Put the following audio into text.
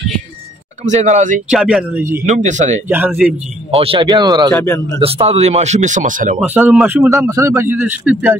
کوم ځای نه راځي؟ چابیان نه جی. نوم دې څه دی؟ جهانزیب جی. او چابیانو نه راځي. چابیانو. د ستا د ماشومې څه مسله وه؟ مسله ماشوم دا مسله به چې د شپې.